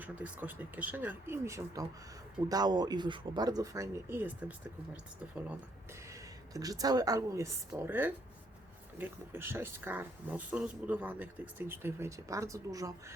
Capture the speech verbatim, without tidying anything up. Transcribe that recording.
Na tych skośnych kieszeniach i mi się to udało i wyszło bardzo fajnie i jestem z tego bardzo zadowolona. Także cały album jest spory. Tak jak mówię, sześć kart mocno rozbudowanych, tych zdjęć tutaj wejdzie bardzo dużo.